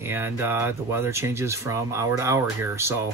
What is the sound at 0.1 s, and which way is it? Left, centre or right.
Speech, centre.